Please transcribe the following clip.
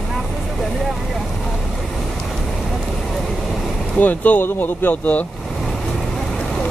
哇，你遮我这么我都不要遮。